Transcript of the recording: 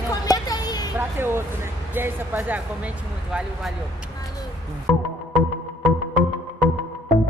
Comenta aí. Pra ter outro, né? E é isso, rapaziada. Comente muito. Valeu, valeu. Valeu.